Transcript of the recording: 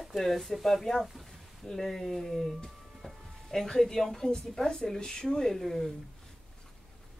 C'est pas bien. Les ingrédients principaux, c'est le chou et le.